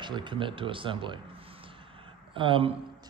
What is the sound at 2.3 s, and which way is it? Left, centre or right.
Speech, right.